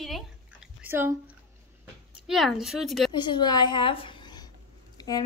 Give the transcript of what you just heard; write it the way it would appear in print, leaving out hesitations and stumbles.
Eating. So, yeah, the food's good. This is what I have. And